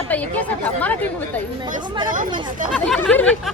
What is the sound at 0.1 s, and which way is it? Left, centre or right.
Speech, centre.